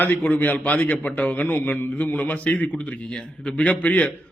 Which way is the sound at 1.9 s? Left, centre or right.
Left.